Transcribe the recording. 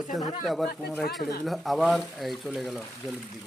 ধরতে ধরতে আবার পুনরায় ছেড়ে দিল, আবার এই চলে গেল জলের দিকে।